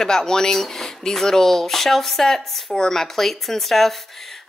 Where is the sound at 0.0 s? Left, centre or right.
Centre.